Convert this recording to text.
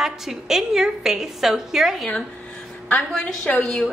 Back to In Your Face. So here I am. I'm going to show you